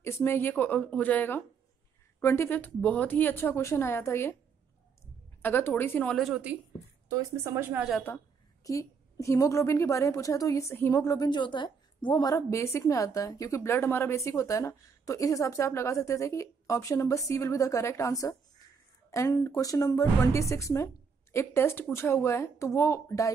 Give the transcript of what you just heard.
इसमें ये हो जाएगा। 25th बहुत ही अच्छा क्वेश्चन आया था ये, अगर थोड़ी सी नॉलेज होती तो इसमें समझ में आ जाता कि हीमोग्लोबिन के बारे में पूछा है, तो इस हीमोग्लोबिन जो होता है वो हमारा बेसिक में आता है, क्योंकि ब्लड हमारा बेसिक होता है ना, तो इस हिसाब से आप लगा सकते थे कि option number C will be the correct answer. And question number 26 में एक टेस्ट पूछा हुआ है, तो वो।